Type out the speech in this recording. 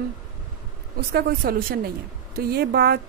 उसका कोई सॉल्यूशन नहीं है। तो ये बात।